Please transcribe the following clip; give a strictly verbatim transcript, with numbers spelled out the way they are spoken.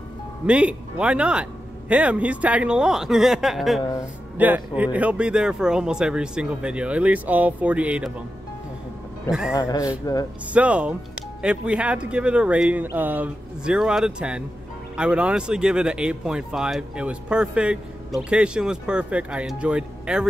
Me? Why not? Him, he's tagging along. Uh, yeah, he'll be there for almost every single video, at least all forty-eight of them. Oh my God. So, if we had to give it a rating of zero out of ten, I would honestly give it an eight point five. It was perfect. Location was perfect. I enjoyed every